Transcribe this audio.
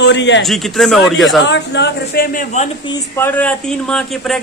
हो रही है। जी, कितने में हो रही है सर? 8 लाख रुपए में वन पीस पड़ रहा है, 3 माह की।